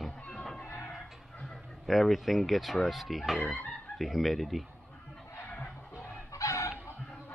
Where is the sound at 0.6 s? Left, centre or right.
Left.